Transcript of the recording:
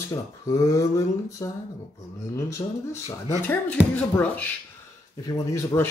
Just going to put a little inside. I'm going to put a little inside of this side. Now, Tamara's going to use a brush. If you want to use a brush,